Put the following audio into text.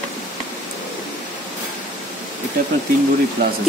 এটা আপনার 3 ভরি প্লাস।